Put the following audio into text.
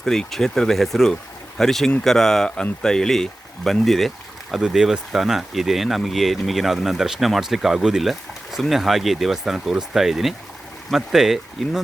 ಈ ಕ್ಷೇತ್ರದ ಹೆಸರು ಹರಿಶಂಕರ ಅಂತ ಹೇಳಿ ಬಂದಿದೆ. ಅದು ದೇವಸ್ಥಾನ ಇದೆ. ನಿಮಗೆ ನಾವು ಅದನ್ನು ದರ್ಶನ ಮಾಡಿಸ್ಲಿಕ್ಕೆ ಆಗೋದಿಲ್ಲ, ಸುಮ್ಮನೆ ಹಾಗೆ ದೇವಸ್ಥಾನ ತೋರಿಸ್ತಾ ಇದ್ದೀನಿ. ಮತ್ತು ಇನ್ನೊಂದು.